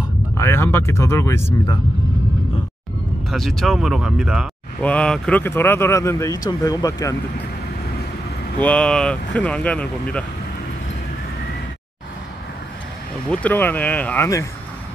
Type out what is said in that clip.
아예 한 바퀴 더 돌고 있습니다. 다시 처음으로 갑니다. 와, 그렇게 돌아 돌았는데 2,100원 밖에 안 된대. 와, 큰 왕관을 봅니다. 못 들어가네 안에.